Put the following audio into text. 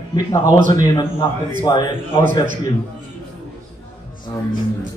Mit nach Hause nehmen nach den zwei Auswärtsspielen?